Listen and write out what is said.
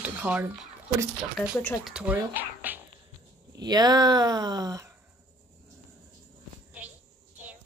Hard. What is this? Can I go try tutorial? Yeah.